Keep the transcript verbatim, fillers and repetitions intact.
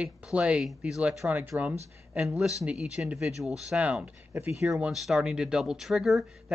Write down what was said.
Play these electronic drums and listen to each individual sound. If you hear one starting to double trigger,